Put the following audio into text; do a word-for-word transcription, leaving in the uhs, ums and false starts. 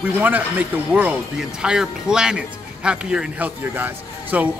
We wanna make the world, the entire planet, happier and healthier, guys. So.